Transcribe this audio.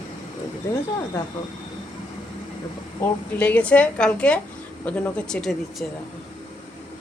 ওই যে দেখেছো, দেখো ওর লেগেছে কালকে, ওই জন্য ওকে চেটে দিচ্ছে দেখো।